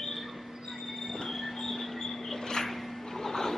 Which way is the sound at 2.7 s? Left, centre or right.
Centre.